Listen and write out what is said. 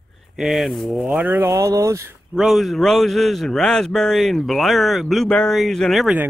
And water all those roses and raspberry and blueberries and everything.